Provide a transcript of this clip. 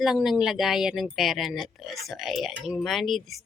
Lang ng lagayan ng pera na to. So, ayan, yung money.